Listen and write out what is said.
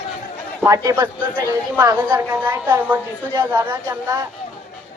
फाटीपासून सगळ्यांनी मागं सारखा नाही, टायमर दिसू द्या जरा त्यांना.